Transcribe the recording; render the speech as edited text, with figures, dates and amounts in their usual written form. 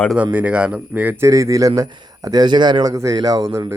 നന്ദിയുണ്ട്. കാരണം മികച്ച രീതിയിൽ തന്നെ അത്യാവശ്യം കാര്യങ്ങളൊക്കെ സെയിലാവുന്നുണ്ട്.